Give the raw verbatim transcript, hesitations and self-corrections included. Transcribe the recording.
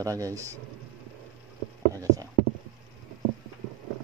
Tara guys. Tara guys ah.